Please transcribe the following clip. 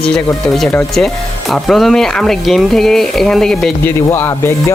যেটা করতে হবে সেটা হচ্ছে প্রথমে আমরা গেম থেকে এখান থেকে ব্যাক দিয়ে দিব। আর ব্যাক দেওয়ার